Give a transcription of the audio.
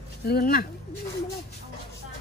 លឿនណាស់។